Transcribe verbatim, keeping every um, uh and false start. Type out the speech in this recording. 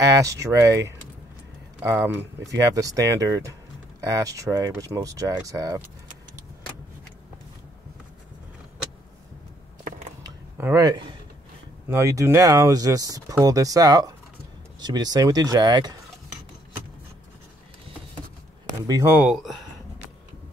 Ashtray. Um, if you have the standard ashtray, which most Jags have. All right, now all you do now is just pull this out. Should be the same with your Jag. And behold,